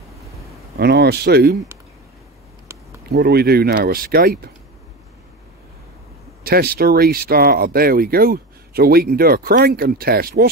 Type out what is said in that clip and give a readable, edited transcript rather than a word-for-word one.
And I assume, what do we do now? Escape. Tester restarter. There we go. So we can do a crank and test.